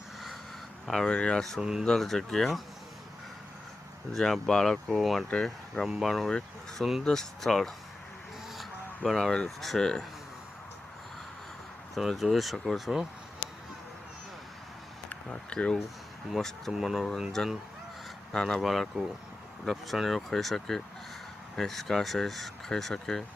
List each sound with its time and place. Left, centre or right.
0.9 s speech: centre
4.1 s speech: centre
5.3 s speech: centre
5.8 s speech: centre
9.0 s speech: centre
11.9 s speech: centre
15.1 s speech: centre
16.4 s speech: centre
16.7 s speech: centre
18.3 s speech: centre